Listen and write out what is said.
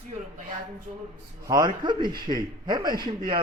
İstiyorum da yardımcı olur musunuz? Harika bir şey. Hemen şimdi.